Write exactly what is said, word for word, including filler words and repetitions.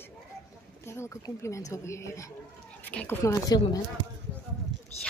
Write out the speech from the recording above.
Daar wil ik een compliment over geven. Even kijken of ik nog aan het filmen ben. Ja.